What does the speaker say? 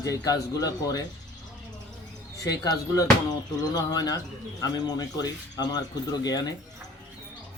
যে কাজগুলো করে সেই কাজগুলোর কোনো তুলনা হয় না, আমি মনে করি আমার ক্ষুদ্র জ্ঞানে।